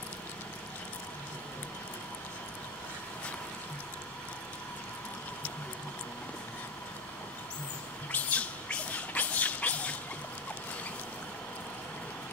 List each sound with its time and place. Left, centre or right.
8.1 s squawk: left